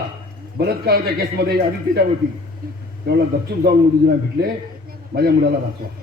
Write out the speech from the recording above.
बलात्काराच्या केसमध्ये आदित्यच्या वरती, त्यावेळेला गपचूप जाऊन मोदीजींना भेटले, माझ्या मुलाला वाचवा.